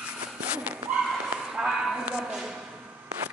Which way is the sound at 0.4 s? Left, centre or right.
Right.